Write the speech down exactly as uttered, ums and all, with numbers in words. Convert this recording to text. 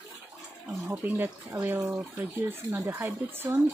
I'm hoping that I will produce another hybrid soon.